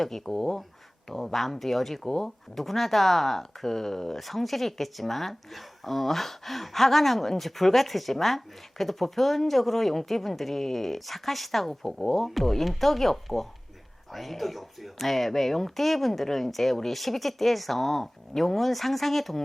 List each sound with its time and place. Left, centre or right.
0.0 s speech: centre